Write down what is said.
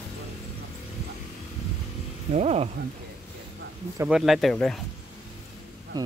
โอ้ มันก็เบิดหลายเติบเลย